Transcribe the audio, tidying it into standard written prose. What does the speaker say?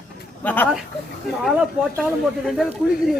மாலை போட்டாலும் போட்டு ரெண்டு பேரும் குளிக்கிறீங்க.